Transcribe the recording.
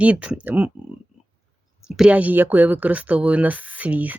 Від пряжі, яку я використовую на свій